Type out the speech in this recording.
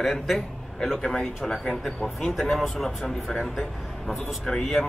Es lo que me ha dicho la gente, por fin tenemos una opción diferente. Nosotros creíamos